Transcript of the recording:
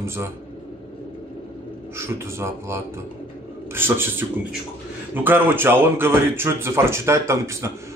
За... Что это за оплата? Пришла сейчас, секундочку. Ну, короче, а он говорит, что это за фарш, читает, там написано.